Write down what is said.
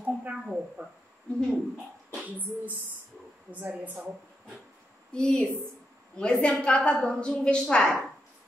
Comprar roupa. Uhum. Jesus usaria essa roupa? Isso. Um exemplo que ela está dando de um vestuário.